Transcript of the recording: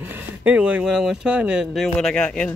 Anyway, what I was trying to do when I got in.